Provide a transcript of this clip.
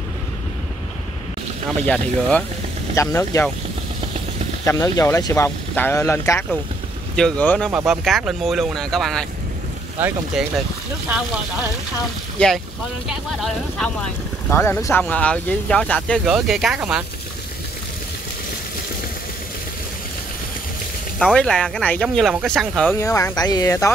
Đó, bây giờ thì rửa, châm nước vô, châm nước vô lấy xì bông. Trời ơi, lên cát luôn. Chưa rửa nữa mà bơm cát lên mui luôn nè các bạn ơi. Tới công chuyện thì nước sông rồi, đổ lại nước sông. Gì? Bơm lên cát quá đổ lại nước sông rồi. Đổ ra nước sông hả? Ờ, cho sạch chứ rửa kia cát không à. Tối là cái này giống như là một cái sân thượng nha các bạn, tại vì tối.